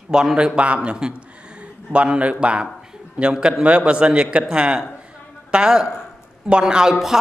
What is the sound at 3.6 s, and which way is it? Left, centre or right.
A man's voice, right.